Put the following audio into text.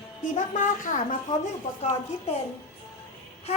ดีมากๆค่ะ มาพร้อมด้วยอุปกรณ์ที่เป็น ผ้า